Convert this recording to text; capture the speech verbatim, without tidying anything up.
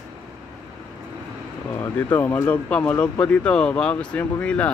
Oh, dito, maluwag pa, maluwag pa dito. Baka gusto niyo pumila.